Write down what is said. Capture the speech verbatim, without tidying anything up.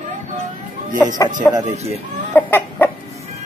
ये इसका चेहरा देखिए।